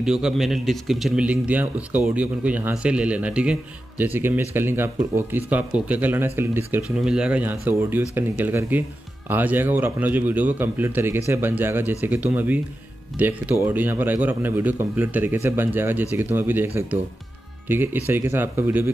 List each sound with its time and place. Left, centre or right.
0.0 s a man's voice: centre